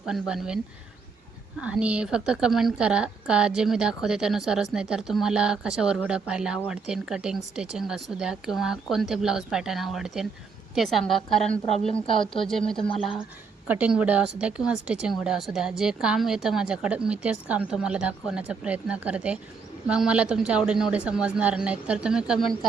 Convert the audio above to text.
पण बनवेन. आणि फक्त कमेंट करा का जे मी दाखवते त्यानुसारच नाही तर तुम्हाला कशावर व्हिडिओ पाहायला आवडतील, कटिंग स्टिचिंग असू द्या किंवा कोणते ब्लाऊज पॅटर्न आवडतील ते सांगा. कारण प्रॉब्लेम काय होतो, जे मी तुम्हाला कटिंग व्हिडिओ असू द्या किंवा स्टिचिंग व्हिडिओ असू द्या, जे काम येतं माझ्याकडं मी तेच काम तुम्हाला दाखवण्याचा प्रयत्न करते. मग मला तुमच्या आवडीनिवडी समजणार नाहीत, तर तुम्ही कमेंट करा.